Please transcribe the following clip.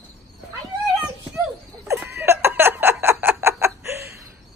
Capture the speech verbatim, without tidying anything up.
I shoot.